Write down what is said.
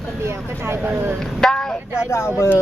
คนเดียวกระจายเบอร์ ได้ ได้เอาเบอร์